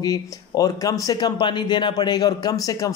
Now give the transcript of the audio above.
और कम से कम पानी देना पड़ेगा और कम से कम।